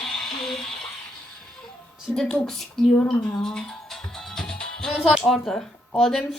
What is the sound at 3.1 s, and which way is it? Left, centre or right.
Music, centre.